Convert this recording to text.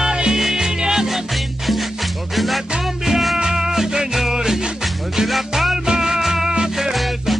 Iría contento. Toquen la cumbia, señores, donde la palma Teresa.